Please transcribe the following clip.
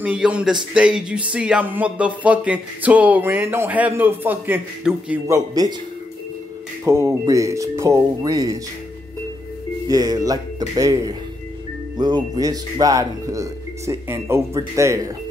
Me on the stage, you see I'm motherfucking touring. Don't have no fucking dookie rope, bitch. Poor Ridge, Poor Ridge. Yeah, like the bear. Little Rich Riding Hood sitting over there.